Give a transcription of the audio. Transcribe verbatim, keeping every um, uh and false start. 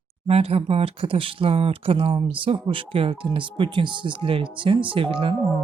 Merhaba arkadaşlar, kanalımıza hoş geldiniz. Bugün sizler için sevilen